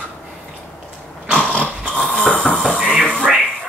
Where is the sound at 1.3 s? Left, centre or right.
Left.